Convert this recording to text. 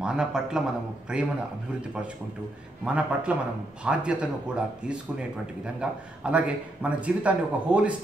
మన పట్ల మనము ప్రేమను అభివృద్ధి పరుచుకుంటూ మన పట్ల మనము బాధ్యతను కూడా తీసుకునేటువంటి విధంగా, అలాగే మన జీవితాన్ని ఒక హోలిస్టిక్.